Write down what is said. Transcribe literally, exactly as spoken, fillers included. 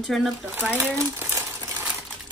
Turn up the fire.